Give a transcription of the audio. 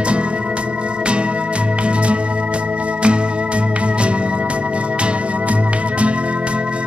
(no speech)